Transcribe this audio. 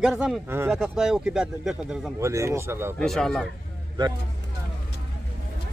ګرځم، بیا که خدای وکړي بیا بیرته درځم. ولې ان شاء الله. ان شاء الله.